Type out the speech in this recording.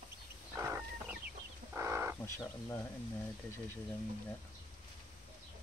ما شاء الله إنها دجاجة جميلة.